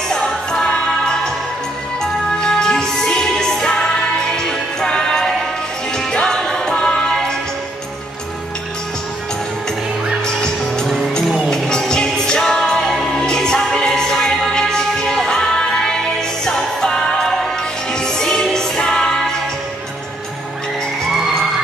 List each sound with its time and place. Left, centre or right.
0.1 s music: centre
10.2 s music: centre